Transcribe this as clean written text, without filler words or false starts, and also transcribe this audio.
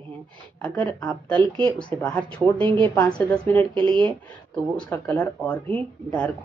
हैं। अगर आप तल के उसे बाहर छोड़ देंगे 5 से 10 मिनट के लिए तो वो उसका कलर और भी डार्क।